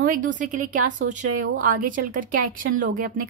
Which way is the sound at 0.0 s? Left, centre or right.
Right.